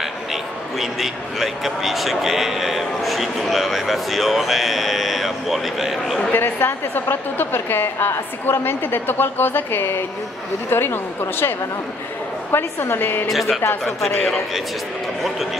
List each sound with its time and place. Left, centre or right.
0.3 s a man's voice: centre
6.3 s a woman's voice: left
13.3 s a man's voice: centre